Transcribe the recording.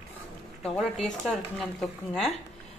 எவ்வளோ டேஸ்ட்டாக இருக்குங்க அந்த தொக்குங்க.